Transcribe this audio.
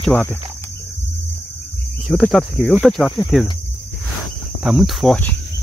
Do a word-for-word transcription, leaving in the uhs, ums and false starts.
Tilápia. Esse é outra tilápia aqui, outra tilápia, certeza. Tá muito forte.